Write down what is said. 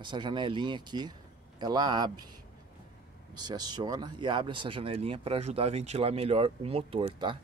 Essa janelinha aqui, ela abre. Você aciona e abre essa janelinha para ajudar a ventilar melhor o motor, tá?